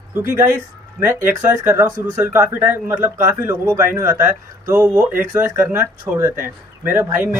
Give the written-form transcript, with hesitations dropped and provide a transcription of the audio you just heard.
क्योंकि गाइस मैं एक्सरसाइज कर रहा हूँ शुरू से, काफ़ी टाइम मतलब काफ़ी लोगों को गाइन हो जाता है तो वो एक्सरसाइज करना छोड़ देते हैं। मेरे भाई।